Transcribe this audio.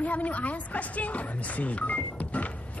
We have a new IELTS question. Let me see.